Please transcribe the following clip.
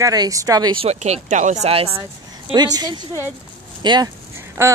Got a strawberry shortcake dollar size. Which, interested. Yeah.